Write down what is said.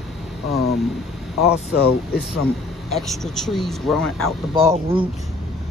Also, it's some extra trees growing out the ball roots.